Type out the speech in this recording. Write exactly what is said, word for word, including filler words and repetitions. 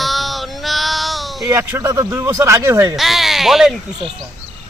এই একশোটা তো দুই বছর আগে হয়ে গেছে। বলেন কি চাচা?